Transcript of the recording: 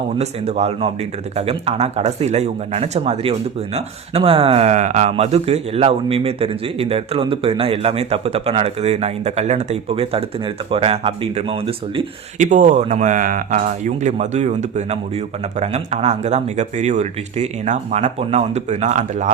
ஒன்று சேர்ந்து வாழணும் அப்படின்றதுக்காக. ஆனால் கடைசியில் இவங்க நினச்ச மாதிரியே வந்து பார்த்தீங்கன்னா நம்ம மதுக்கு எல்லா உண்மையுமே தெரிஞ்சு இந்த இடத்துல வந்து பார்த்தீங்கன்னா எல்லாமே தப்பு தப்பாக நடக்குது, நான் இந்த கல்யாணத்தை இப்போவே தடுத்து நிறுத்த போகிறேன் அப்படின்ற மாதிரி வந்து சொல்லி இப்போது நம்ம இவங்களே மதுவை வந்து பார்த்தீங்கன்னா முடிவு பண்ண போகிறாங்க. ஆனால் அங்கே தான் மிகப்பெரிய ஒரு ட்விஸ்ட்டு. ஏன்னா மணப்பொண்ணாக வந்து பார்த்தீங்கன்னா அந்த